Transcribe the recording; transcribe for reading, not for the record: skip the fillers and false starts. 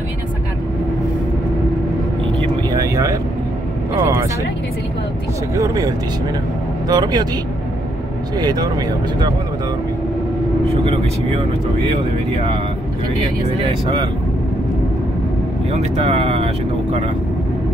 Viene a sacarlo. ¿Y quién? Y a ver. No, ¿Sabrá quién es el hijo adoptivo? Se quedó dormido el Tizi, mira. ¿Está dormido, Ti? Sí, está dormido. Recién estaba jugando, pero está dormido. Yo creo que si vio nuestro video debería de saberlo. ¿Y dónde está yendo a buscarla?